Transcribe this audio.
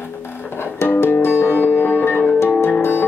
(no speech)